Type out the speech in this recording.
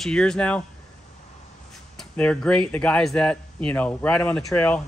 Years now. They're great. The guys that, you know, ride them on the trail,